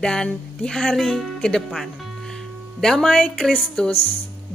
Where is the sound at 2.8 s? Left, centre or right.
Centre.